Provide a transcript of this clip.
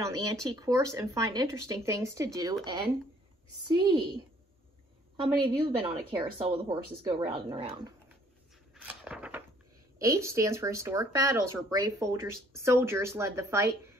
On the antique horse and find interesting things to do and see. How many of you have been on a carousel where the horses go round and round? H stands for historic battles where brave soldiers led the fight.